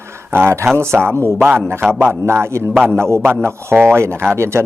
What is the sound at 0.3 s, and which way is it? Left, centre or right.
Speech, right.